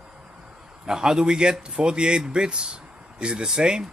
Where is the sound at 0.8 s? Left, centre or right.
Centre.